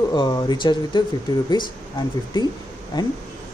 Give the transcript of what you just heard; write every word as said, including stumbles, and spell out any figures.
Recharge with fifty rupees and fifty and.